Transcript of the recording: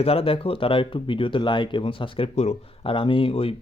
যারা দেখো তারা একটু ভিডিওতে লাইক এবং সাবস্ক্রাইব করো। আর আমি ওই